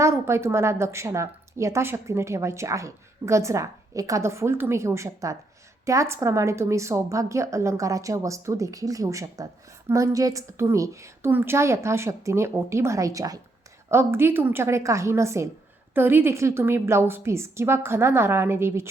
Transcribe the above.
रुपये तुम्हाला दक्षिणा यथाशक्तीने ठेवायची आहे. गजरा, एखादं फूल तुम्ही घेऊ शकतात. त्याचप्रमाणे तुम्ही सौभाग्य अलंकाराच्या वस्तू देखील घेऊ शकतात. म्हणजेच तुम्ही तुमच्या यथाशक्तीने ओटी भरायची आहे. अगदी तुमच्याकडे काही नसेल तरी देखील तुम्ही ब्लाऊज पीस किंवा खणा नारळाने देवीची.